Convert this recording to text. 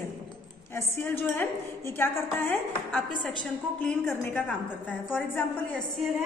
SCL जो है ये क्या करता है, आपके सेक्शन को क्लीन करने का काम करता है। फॉर एग्जाम्पल ये SCL है।